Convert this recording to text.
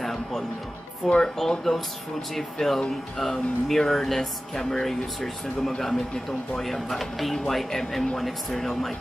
Example, no? For all those Fujifilm mirrorless camera users na gumagamit nitong Boya BY-MM1 external mic.